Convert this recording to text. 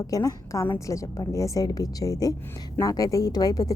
ఓకేనా? కామెంట్స్లో చెప్పండి ఏ సైడ్ బీచ్ ఇది. నాకైతే ఇటువైపు అయితే.